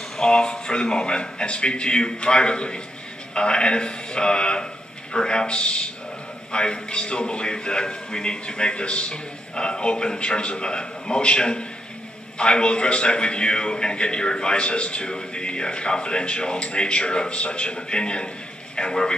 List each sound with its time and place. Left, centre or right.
0.2 s a man's voice: centre